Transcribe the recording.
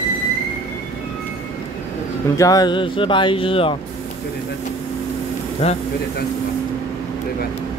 你家的是4814哦。 9:30。嗯？ 9:30吧，对吧？